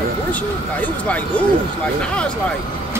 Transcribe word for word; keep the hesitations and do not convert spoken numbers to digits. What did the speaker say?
Porsche? Like, it was like news. Like, now it's like,